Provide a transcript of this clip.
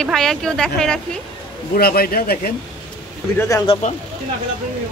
ভাইয়াকেও দেখাই রাখি। বুড়া ভাইটা দেখেন, ভিডিও দেখেন।